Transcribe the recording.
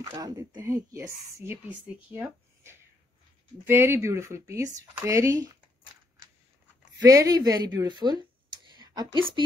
निकाल देते हैं। यस, ये पीस देखिए आप, very beautiful piece, very very very beautiful. अब इस पीस